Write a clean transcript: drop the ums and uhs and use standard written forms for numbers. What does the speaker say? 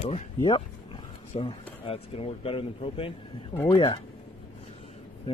Yep. So that's gonna work better than propane? Oh yeah.